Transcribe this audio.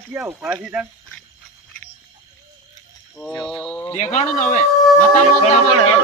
ક્યાં ઉભા છે તાન? દેખાણું ને હવે નતા માનતા મારે.